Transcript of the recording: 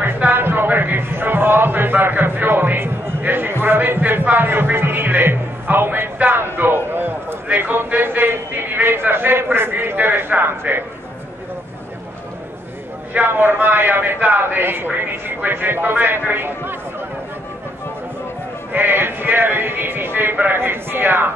Quest'anno, perché ci sono 8 imbarcazioni e sicuramente il palio femminile, aumentando le contendenti, diventa sempre più interessante. Siamo ormai a metà dei primi 500 metri e il CRD mi sembra che stia